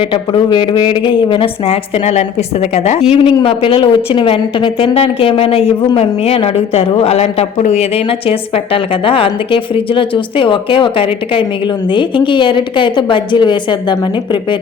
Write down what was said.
అప్పుడు వేడివేడిగా ఏమైనా స్నాక్స్ తినాలనిపిస్తుంది కదా. ఈవినింగ్ మా పిల్లలు వచ్చిన వెంటనే తినడానికి ఏమైనా ఇవ్వు మమ్మీ అని అడుగుతారు. అలాంటప్పుడు ఏదైనా చేసి పెట్టాలి కదా. అందుకే ఫ్రిడ్జ్ లో చూస్తే ఒకే ఒక అరటికాయ మిగిలింది. ఇంక ఈ అరటికాయతో బజ్జీలు వేసేద్దామని ప్రిపేర్.